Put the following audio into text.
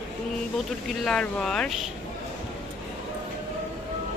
Bodurgüller var.